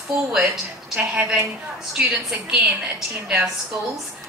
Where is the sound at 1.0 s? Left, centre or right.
Centre.